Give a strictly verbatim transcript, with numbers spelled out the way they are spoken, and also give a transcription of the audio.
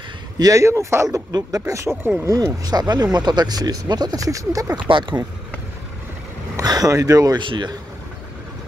E aí eu não falo do, do, da pessoa comum, sabe? Olha o mototaxista. O mototaxista não está preocupado com, com a ideologia.